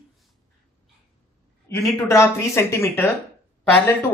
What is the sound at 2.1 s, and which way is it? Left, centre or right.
Speech, centre.